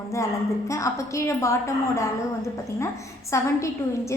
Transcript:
வந்து அளந்திருக்கேன். அப்போ கீழே பாட்டமோட அளவு வந்து பார்த்திங்கன்னா 72 இன்ச்சஸ்.